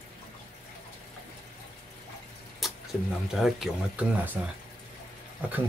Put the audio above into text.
这毋知咧强的光啊啥，啊，囥。